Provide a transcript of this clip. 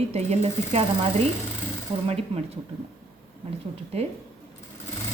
தையலில் சிக்காத மாதிரி ஒரு மடிப்பு மடிச்சு விட்ருங்க. மடிச்சு விட்டுட்டு.